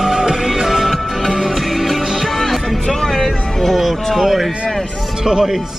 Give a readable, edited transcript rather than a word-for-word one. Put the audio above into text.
Some toys. Oh, toys. Yes. Toys.